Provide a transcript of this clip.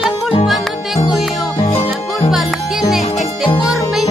La culpa no tengo yo, la culpa lo tiene este por.